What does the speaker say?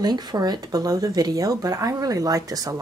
Link for it below the video, but I really like this a lot.